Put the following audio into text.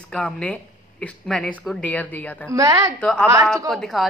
इसका मैंने इसको डेयर दिया था। मैं तो अब आपको दिखा।